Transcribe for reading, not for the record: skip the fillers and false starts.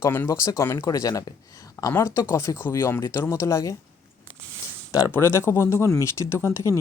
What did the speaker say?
Comment বক্সে comment করে জানাবে। আমার তো কফি খুবই অমৃতর মতো লাগে। তারপরে দেখো বন্ধুগণ, মিষ্টির দোকান থেকে।